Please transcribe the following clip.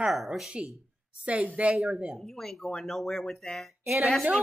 Her or she. Say they or them. You ain't going nowhere with that. In a new